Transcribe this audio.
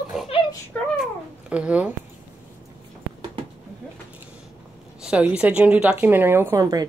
I'm strong. Mm-hmm. So you said you're gonna do a documentary on cornbread.